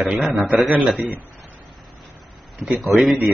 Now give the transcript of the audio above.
කරලා නතර කරලා තියෙන්නේ. ඉතින් ඔය විදිහට.